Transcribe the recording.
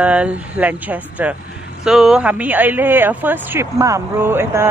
Lancaster. So हामी अहिले first ट्रिपमा हाम्रो यता।